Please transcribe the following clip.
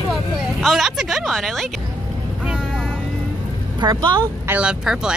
Oh, that's a good one. I like it. Purple? I love purple.